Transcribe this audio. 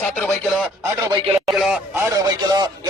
7 रुपये किलो, 8 रुपये किलो, 8 रुपये किलो.